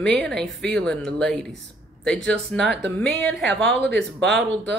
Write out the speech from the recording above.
Men ain't feeling the ladies. They just not. The men have all of this bottled up.